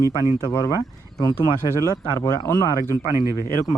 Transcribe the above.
পানি নিতে পারবা এবং তোমার শেষ হলো তারপরে অন্য আরেকজন পানি নেবে, এরকম।